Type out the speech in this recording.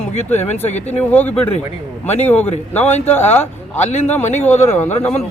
ಮುಗೀತು, MNC ಆಗೈತಿ, ನೀವು ಹೋಗಿ ಬಿಡ್ರಿ, ಮನೆಗೆ ಹೋಗ್ರಿ. ನಾವು ಅಂತ ಅಲ್ಲಿಂದ ಮನೆಗೆ ಹೋದ್ರು ಅಂದ್ರೆ ನಮ್ಮನ್ನ.